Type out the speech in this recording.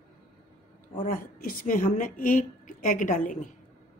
और इसमें हमने एक एग डालेंगे।